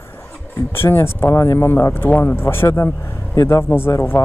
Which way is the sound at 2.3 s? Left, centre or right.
Left.